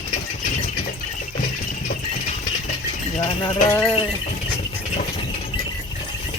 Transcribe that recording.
जाणार आहे.